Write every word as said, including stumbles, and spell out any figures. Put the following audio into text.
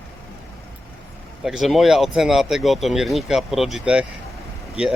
Także moja ocena tego oto miernika Progitech G.